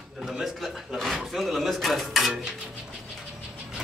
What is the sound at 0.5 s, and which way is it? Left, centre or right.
Speech, centre.